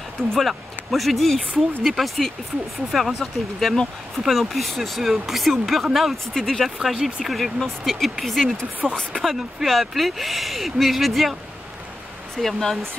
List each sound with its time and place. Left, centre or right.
0.3 s speech: centre
6.8 s speech: centre
8.8 s speech: centre
9.2 s speech: centre
12.4 s speech: centre